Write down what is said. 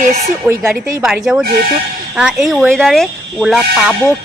এসছি ওই গাড়িতেই বাড়ি যাবো, যেহেতু এই ওয়েদারে ওলা পাবো।